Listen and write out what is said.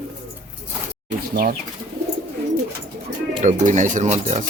নর, এটা গ্রিন আইসের মধ্যে আছে।